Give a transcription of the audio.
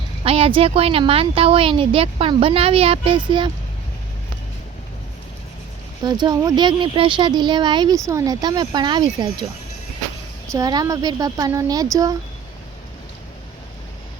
અહીંયા જે કોઈને માનતા હોય એની દેગ પણ બનાવી આપે છે. તો જો હું દેગની પ્રસાદી લેવા આવી છું અને તમે પણ આવી જાજો. જો રામાપીર બાપાનો નેજો.